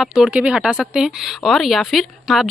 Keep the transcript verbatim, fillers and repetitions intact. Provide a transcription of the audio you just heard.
आप तोड़ के भी हटा सकते हैं और या फिर आप।